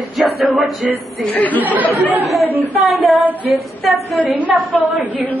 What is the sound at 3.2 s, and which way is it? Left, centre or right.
Female singing, right.